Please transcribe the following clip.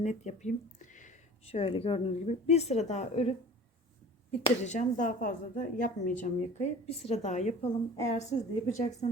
Net yapayım. Şöyle gördüğünüz gibi bir sıra daha örüp bitireceğim. Daha fazla da yapmayacağım yakayı. Bir sıra daha yapalım. Eğer siz de yapacaksanız.